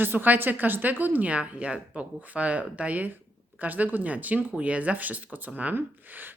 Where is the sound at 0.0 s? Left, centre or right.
Right.